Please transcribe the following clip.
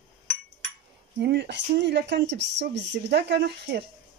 يعني من الأحسن الا كانت بسو بالزبده كان خير.